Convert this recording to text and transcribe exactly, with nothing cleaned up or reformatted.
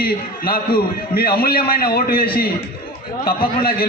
నాకు మీ అమూల్యమైన ఓటు వేసి తప్పకుండా గెలి.